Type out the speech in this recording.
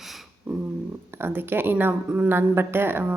ಅದಕ್ಕೆ ಇನ್ನು ನನ್ನ ಬಟ್ಟೆ.